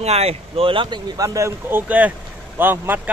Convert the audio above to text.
Ngày rồi lắc định vị ban đêm ok. Vâng, mặt.